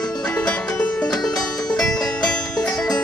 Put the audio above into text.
(no speech)